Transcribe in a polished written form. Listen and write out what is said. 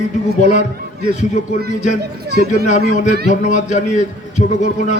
এইটুকু বলার যে সুযোগ করে দিয়েছেন সেজন্য আমি ওদের ধন্যবাদ জানিয়ে ছোট করবো না।